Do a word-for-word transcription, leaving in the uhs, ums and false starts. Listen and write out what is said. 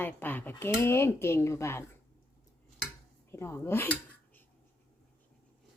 ป่าก็เก่งเก่งอยู่บ้าน พี่น้องเอ้ย